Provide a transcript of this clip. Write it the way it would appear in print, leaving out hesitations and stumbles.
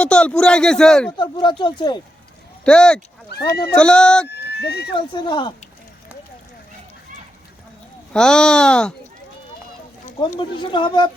বোতল পুরাই গেছে। বোতল পুরো চলছে। ঠিক। 6 নম্বর। চলো। বেশি চলছে না। হ্যাঁ। কম্পিটিশন হবে।